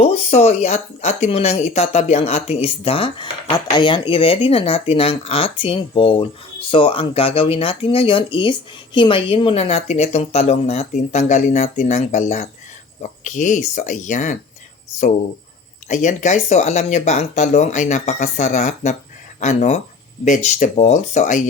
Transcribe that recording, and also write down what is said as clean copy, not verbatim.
So, atin mo nang itatabi ang ating isda at ayan, i-ready na natin ang ating bowl. So, ang gagawin natin ngayon is himayin muna natin itong talong natin, tanggalin natin ang balat. Okay, so ayan. So, ayan guys, so alam niyo ba ang talong ay napakasarap na vegetable. So, ayan.